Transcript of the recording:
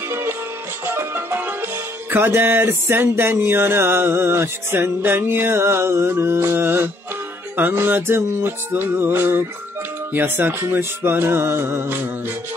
Kader senden yana, aşk senden yana. Anladım mutluluk yasakmış bana.